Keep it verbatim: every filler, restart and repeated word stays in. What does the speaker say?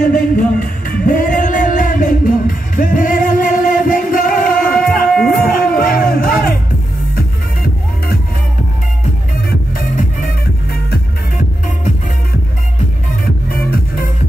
Benggong, berelele benggong, berelele benggong.